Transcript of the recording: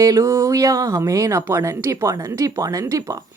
லூயா, ஆமென். அப்பா நன்றிப்பா, நன்றிப்பா, நன்றிப்பா.